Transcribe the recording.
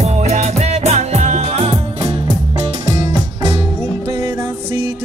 Voy a regalar un pedacito.